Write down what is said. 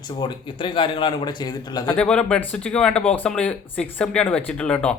Board, ഇത്രയും കാര്യങ്ങളാണ് ഇവിടെ ചെയ്തിട്ടുള്ളത്. അതേപോലെ ബെഡ് സ്വിച്ചിക്ക് വേണ്ട ബോക്സ് നമ്മൾ 6 MD ആണ് വെച്ചിട്ടുള്ളത് കേട്ടോ.